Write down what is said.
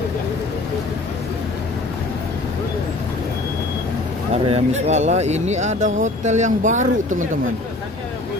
Area Misfalah ini ada hotel yang baru teman-teman.